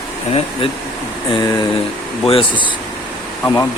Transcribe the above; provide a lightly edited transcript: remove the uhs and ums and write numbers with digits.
Yani ve boyasız. Ama